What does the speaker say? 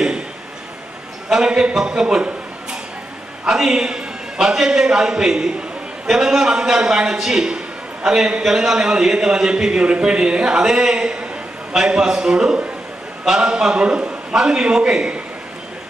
Collectorate పక్క పోటీ అది బడ్జెట్ లేక ఆగిపోయింది. తెలంగాణ అధికారులు ఆయన వచ్చి అరే తెలంగాణ ఏమైనా చేద్దామని చెప్పి మేము రిపేర్ చేయగా అదే bypass road, Bharat road మళ్ళీ మేము ఓకే.